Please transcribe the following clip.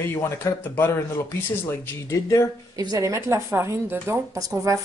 You want to cut up the butter in little pieces like G did there. Et vous allez mettre la farine dedans parce qu'on va